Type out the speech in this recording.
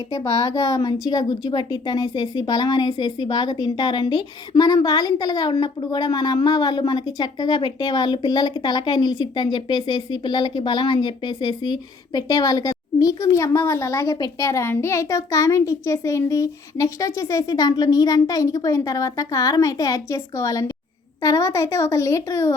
అయితే బాగా మంచిగా గుజ్జు పట్టిద్ది అనేసేసి, బలం అనేసేసి బాగా తింటారండి. మనం బాలింతలుగా ఉన్నప్పుడు కూడా మన అమ్మ వాళ్ళు మనకి చక్కగా పెట్టేవాళ్ళు. పిల్లలకి తలకాయ నిలిచిద్ది అని చెప్పేసేసి, పిల్లలకి బలం అని చెప్పేసేసి పెట్టేవాళ్ళు కదా. మీకు మీ అమ్మ వాళ్ళు అలాగే పెట్టారా అండి? అయితే ఒక కామెంట్ ఇచ్చేసేయండి. నెక్స్ట్ వచ్చేసేసి దాంట్లో నీరంతా ఇనికిపోయిన తర్వాత కారం అయితే యాడ్ చేసుకోవాలండి. తర్వాత అయితే 1 లీటరు.